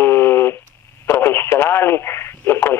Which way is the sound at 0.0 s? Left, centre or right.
Left.